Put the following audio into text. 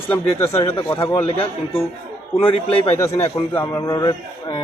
ইসলাম director স্যারের সাথে কথা কওয়ার লেগা, কিন্তু কোনো রিপ্লাই পাইতাছি না। এখন আমরা।